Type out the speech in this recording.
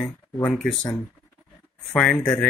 One question. Find the